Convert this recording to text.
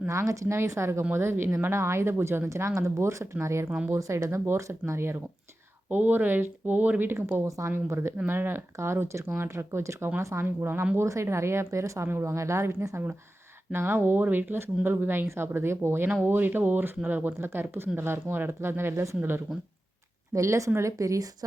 நாங்கள் சின்ன வயசாக இருக்கும் போது இந்த மாதிரி ஆயுத பூஜை வந்துச்சுன்னா அங்கே அந்த போர் செட்டு நிறையா இருக்கும். நம்ம ஊர் சைடு வந்து போர் செட்டு நிறையா இருக்கும். ஒவ்வொரு ஒவ்வொரு வீட்டுக்கும் போவோம் சாமி கும்பிட்றது. இந்த மாதிரி கார் வச்சுருக்கவங்க, ட்ரக்கு வச்சுருக்கவங்களாம் சாமி கும்பிடுவாங்க. நம்ம ஊர் சைடு நிறையா பேர் சாமி கும்பிடுவாங்க. எல்லார் வீட்லேயும் சாமி கும்பிடுவாங்க. நாங்கள்லாம் ஒவ்வொரு வீட்டில் சுண்டல் போய் வாங்கி சாப்பிட்றதுக்கே போவோம். ஏன்னா ஒவ்வொரு வீட்டில் ஒவ்வொரு சுண்டலாக இருக்கும். ஒரு இடத்துல கருப்பு சுண்டலாக இருக்கும், ஒரு இடத்துல வந்து வெள்ளை சுண்டல் இருக்கும். வெள்ளை சுண்டலே பெருசாக.